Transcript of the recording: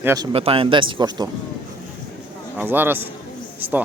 Я ще питаю, 10 коштував. А зараз 100.